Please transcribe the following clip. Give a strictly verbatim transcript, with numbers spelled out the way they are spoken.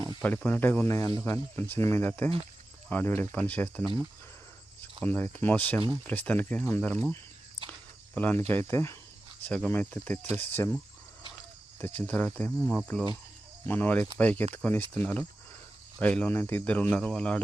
పడిపోయినట్టుగా ఉన్నాయి. అందుకని పెన్షన్ మీద అయితే ఆడివిడి పని చేస్తున్నాము. కొందరు మోసాము. ప్రస్తుతానికి అందరము పొలానికి అయితే సగం అయితే తెచ్చేసాము. తెచ్చిన తర్వాత ఏమో మాపులు మన వాడికి పైకి ఎత్తుకొని ఇస్తున్నారు. పైలోనైతే ఇద్దరు ఉన్నారు. వాళ్ళు.